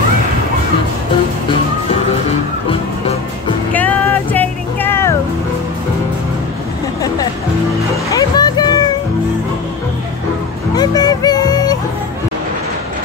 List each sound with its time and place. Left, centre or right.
3.7 s vehicle: centre
8.1 s music: centre
10.8 s music: centre